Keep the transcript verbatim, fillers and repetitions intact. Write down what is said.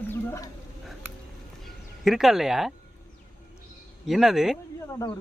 இருக்கா இல்லையா? என்னது?